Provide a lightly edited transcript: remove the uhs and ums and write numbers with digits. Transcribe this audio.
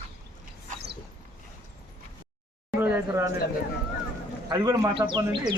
రోజు అయితే రాలేదు. అది కూడా మా తప్పు అనేది.